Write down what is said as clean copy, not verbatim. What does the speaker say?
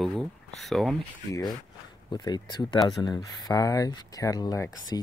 Google. So I'm here with a 2005 Cadillac.